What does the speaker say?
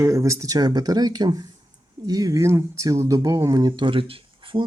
Вистачає батарейки, і він цілодобово моніторить фон.